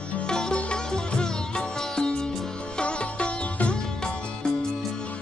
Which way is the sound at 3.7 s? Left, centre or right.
Left.